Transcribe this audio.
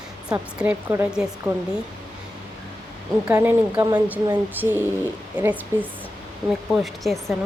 Subscribe కూడా చేసుకోండి. ఇంకా నేను ఇంకా మంచి మంచి రెసిపీస్ మీకు పోస్ట్ చేస్తాను.